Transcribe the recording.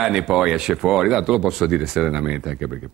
Anni poi esce fuori, tanto lo posso dire serenamente anche perché.